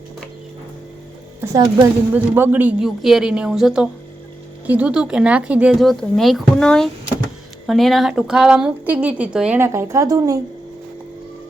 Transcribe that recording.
શાકભાજીને બધું બગડી ગયું, કેરીને એવું જતો કીધું તું કે નાખી દેજો તો નાખ્યું નહીં. અને એના હાટું ખાવા મૂકતી ગઈ હતી તો એણે કાંઈ ખાધું નહીં.